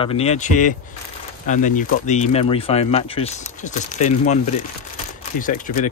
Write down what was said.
Grabbing the edge here, and then you've got the memory foam mattress, just a thin one, but it gives extra bit of